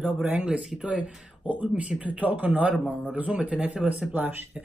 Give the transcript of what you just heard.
Dobro engleski, to je, mislim, to je toliko normalno, razumete, ne treba da se plašite.